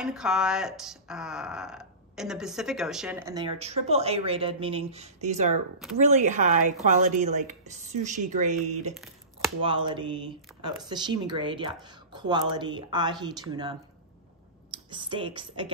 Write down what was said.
Caught in the Pacific Ocean, and they are triple A rated, meaning these are really high quality, like sushi grade quality, oh, sashimi grade, yeah, quality ahi tuna steaks.